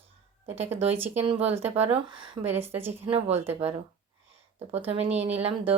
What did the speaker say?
এটাকে দই চিকেন বলতে পারো, বেরেস্তা চিকেনও বলতে পারো। তো প্রথমে নিয়ে নিলাম দই।